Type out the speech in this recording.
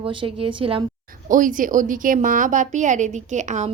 বসে গিয়েছিলাম। ওই যে ওদিকে মা বাপি আর এদিকে আমি।